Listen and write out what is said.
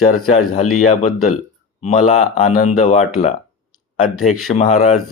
चर्चा झाली याबद्दल मला आनंद वाटला. अध्यक्ष महाराज.